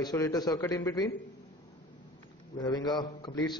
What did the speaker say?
Isolator circuit in between. We're having a complete.